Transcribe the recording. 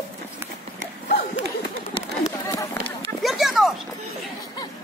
¡Bien quietos!